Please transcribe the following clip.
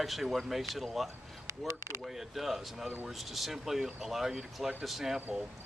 Actually, what makes it a lot work the way it does. In other words, to simply allow you to collect a sample.